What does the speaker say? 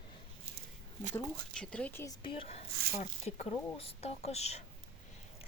Другий чи третій збір. Arctic Rose також.